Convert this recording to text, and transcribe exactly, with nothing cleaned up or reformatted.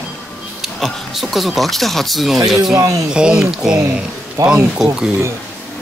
あ、そっかそっか、秋田発のやつ。台湾、香港、バンコク。